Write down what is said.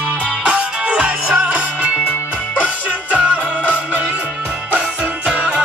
Pressure pushing down on me, pressing down.